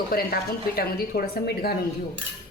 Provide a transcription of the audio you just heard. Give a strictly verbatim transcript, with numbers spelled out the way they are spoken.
तोपर्यंत आपण पिठामध्ये थोडंसं मीठ घालून घेऊ.